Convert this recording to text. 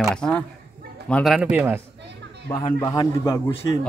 Mas. Hah? Mantrane piye, Mas? Bahan-bahan dibagusin.